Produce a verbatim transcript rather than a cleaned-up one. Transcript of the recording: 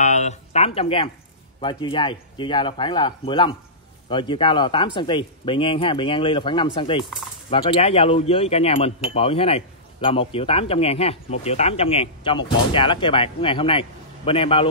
tám trăm gam và chiều dài, chiều dài là khoảng là mười lăm, rồi chiều cao là tám xăng ti mét, bề ngang ha, bề ngang ly là khoảng năm xăng ti mét. Và có giá giao lưu với cả nhà mình một bộ như thế này là một triệu tám trăm ngàn ha, một triệu tám trăm ngàn cho một bộ trà lá cây bạc của ngày hôm nay. Bên em bao luôn.